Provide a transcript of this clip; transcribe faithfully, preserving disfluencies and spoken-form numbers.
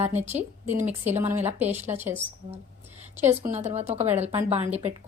ఆరనిచ్చి దీన్ని మిక్సీలో మనం ఇలా పేస్ట్లా చేసుకోవాలి. చేసుకున్న తర్వాత ఒక వెడల్పాటి బాండి పెట్టుకో.